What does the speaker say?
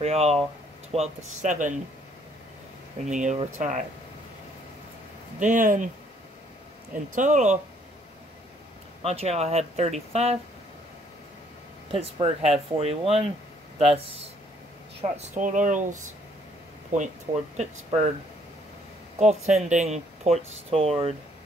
Montreal 12-7 in the overtime. Then, in total, Montreal had 35, Pittsburgh had 41, thus shots totals point toward Pittsburgh, goaltending points toward